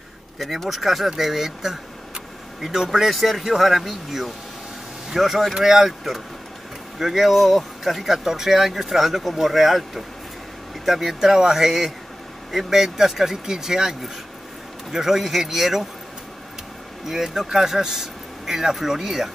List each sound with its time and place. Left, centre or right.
0.4 s speech: centre
17.0 s speech: centre